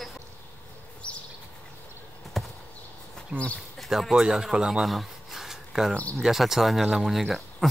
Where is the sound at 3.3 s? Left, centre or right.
Left.